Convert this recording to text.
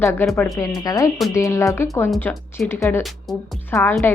దగ్గర పడిపోయింది కదా. ఇప్పుడు దీనిలోకి కొంచెం చిటికెడు సాల్ట్.